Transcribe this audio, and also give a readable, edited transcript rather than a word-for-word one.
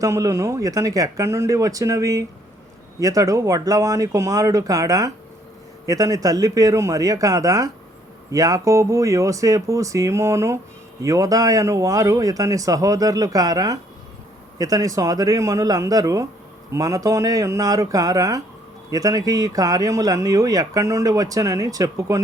అద్భుతములును ఇతనికి ఎక్కడి నుండి వచ్చినవి? ఇతడు వడ్లవాని కుమారుడు కాడా? ఇతని తల్లి పేరు మరియ కాదా? యాకోబు, యోసేపు, సీమోను, యూదాయను వారు ఇతని సహోదరులు కారా? ఇతని సోదరీమణులందరూ మనతోనే ఉన్నారు కారా? ఇతనికి ఈ కార్యములన్నీ ఎక్కడి నుండి వచ్చెనని చెప్పుకొని.